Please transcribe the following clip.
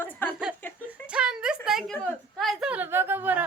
छान दिसताय की मग. काय झालं बघा बरं.